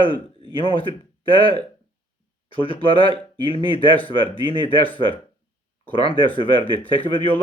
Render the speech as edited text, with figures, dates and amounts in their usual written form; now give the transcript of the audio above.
İmam Hatip'te çocuklara ilmi ders ver, dini ders ver, Kur'an dersi ver diye teklif ediyorlar.